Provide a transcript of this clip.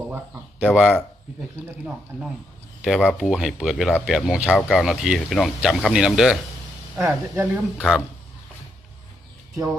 บอกว่าเอา แต่ว่า ปิดไปขึ้นแล้วพี่น้องอันน้อย แต่ว่าปูให้เปิดเวลา8โมงเช้า9นาทีให้พี่น้องจำคำนี้นำเด้อ เอออย่าลืม ครับ เที่ยว